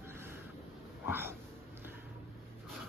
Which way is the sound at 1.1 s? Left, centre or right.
Centre.